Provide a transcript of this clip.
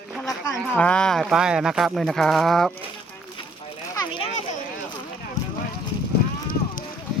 ไปไปนะครับนี่นะครับ ค่ะไม่ได้เลย